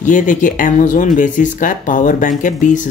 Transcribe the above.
ये देखिए Amazon basis का पावर बैंक है, 20।